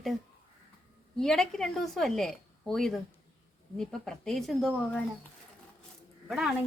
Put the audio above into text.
ഈയിടയ്ക്ക് 2 ദിവസമല്ലേ പോയത്. ഇനിയിപ്പോൾ പ്രത്യേകിച്ച് എന്തോ പോകാനാ. ഇവിടെ ആണെങ്കിൽ.